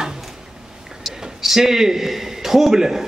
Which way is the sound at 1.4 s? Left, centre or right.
Centre.